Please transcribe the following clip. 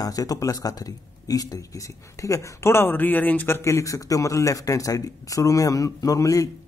से तो प्लस का 3, इस तरीके से, ठीक है। थोड़ा और रीअरेंज करके लिख सकते हो, मतलब left hand side शुरू में हम नॉर्मली।